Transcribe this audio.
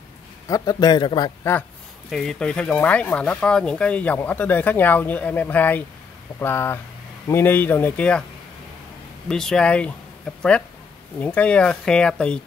SSD rồi các bạn ha. Thì tùy theo dòng máy mà nó có những cái dòng SSD khác nhau như MM2 hoặc là mini rồi này kia, PCI Express, những cái khe tùy.